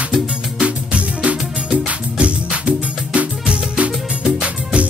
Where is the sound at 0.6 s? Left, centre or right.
Right.